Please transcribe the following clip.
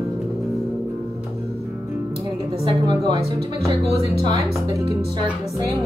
I'm going to get the second one going. So you have to make sure it goes in time so that you can start the same